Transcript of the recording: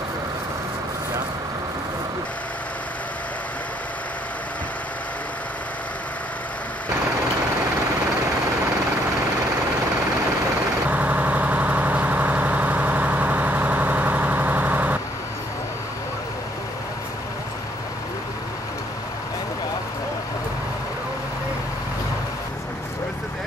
(no speech)